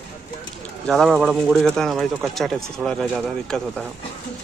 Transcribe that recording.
ज़्यादा बड़ा बड़ा मुंगुड़ी रहता है ना भाई, तो कच्चा टाइप से थोड़ा रह जाता है, दिक्कत होता है।